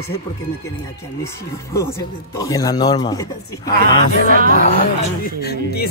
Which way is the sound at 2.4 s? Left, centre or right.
Centre.